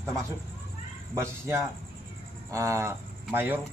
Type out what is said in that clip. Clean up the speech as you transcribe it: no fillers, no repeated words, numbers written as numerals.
Termasuk basisnya Mayor.